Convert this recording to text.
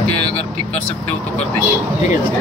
अगर ठीक कर सकते हो तो कर दीजिए। ठीक है।